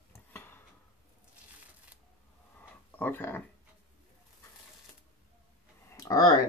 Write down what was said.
Okay. Alright.